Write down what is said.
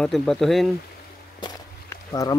Natin batuhin para